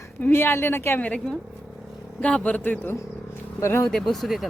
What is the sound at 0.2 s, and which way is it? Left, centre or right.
Speech, left.